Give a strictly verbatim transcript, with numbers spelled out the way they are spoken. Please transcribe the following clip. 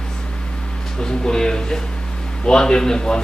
무슨 꼴이에요, 이제? 무한대분의 무한대.